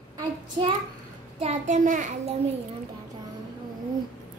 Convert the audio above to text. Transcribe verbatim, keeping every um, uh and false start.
अच्छा जाते मैं अल्लाह में यहाँ जाता हूँ।